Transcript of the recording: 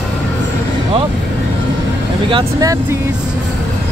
Oh, and we got some empties.